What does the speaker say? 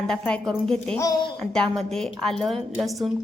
कांदा फ्राय करून घेते आणि त्यामध्ये आलं, लसूण.